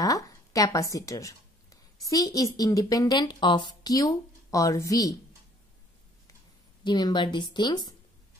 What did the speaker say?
Capacitor. C is independent of Q or V. Remember these things.